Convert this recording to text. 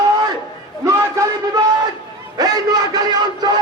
নোয়াখালী বিভাগ, এই নোয়াখালী অঞ্চলে।